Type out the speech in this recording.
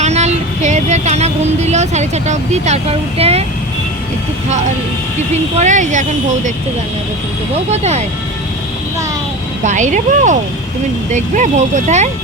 টানা খেয়ে দিয়ে টানা ঘুম দিল 6:30 অবধি, তারপর উঠে একটু টিফিন করে এই যে এখন বউ দেখতে জানিয়ে বসে। বউ কোথায়? বাইরে। বউ তুমি দেখবে বউ কোথায়?